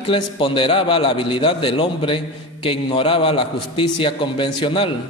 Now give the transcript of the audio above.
Ponderaba la habilidad del hombre que ignoraba la justicia convencional.